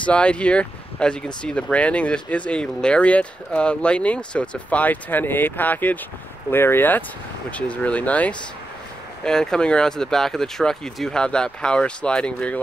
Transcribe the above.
Side here, as you can see the branding, this is a Lariat Lightning, so it's a 510A package Lariat, which is really nice. And coming around to the back of the truck, you do have that power sliding rear